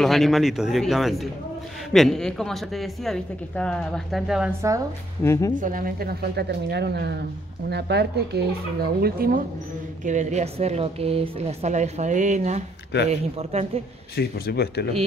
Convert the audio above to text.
Los animalitos directamente. Sí, sí, sí. Bien. Es como yo te decía, viste que está bastante avanzado. Solamente nos falta terminar una parte que es lo último, que vendría a ser lo que es la sala de faena, que es importante. Sí, por supuesto.